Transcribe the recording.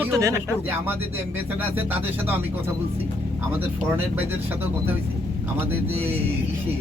যে আমাদের যে অ্যাম্বাসেডর আছে তাদের সাথেও আমি কথা বলছি, আমাদের ফরেন অ্যাডভাইজারের সাথেও কথা হয়েছে, আমাদের যে ইসে।